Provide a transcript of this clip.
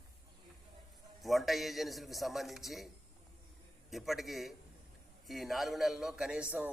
వంట ఏజెన్సీలకు సంబంధించి ఇప్పటికీ ఈ 4 నెలల్లో కనీసం